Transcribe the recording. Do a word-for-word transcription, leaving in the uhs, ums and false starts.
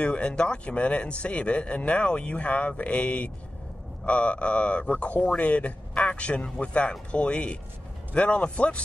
And document it and save it. And now you have a, uh, uh, recorded action with that employee. Then on the flip